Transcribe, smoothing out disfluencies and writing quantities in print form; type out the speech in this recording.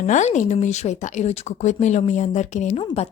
నేను మీ శ్వేత. ఈరోజు cook with మీలో మీ అందరికీ నేను.